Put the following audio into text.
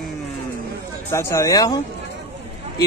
Salsa de ajo. Y